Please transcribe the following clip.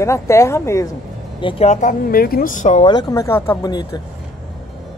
É na terra mesmo. E aqui ela tá meio que no sol. Olha como é que ela tá bonita.